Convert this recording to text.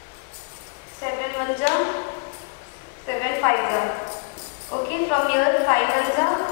7 1 ja, 7 5 ja. Okay, from here 5 1 ja.